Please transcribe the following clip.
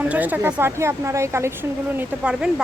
50 টাকা পাঠিয়ে আপনারা এই কালেকশনগুলো নিতে পারবেন।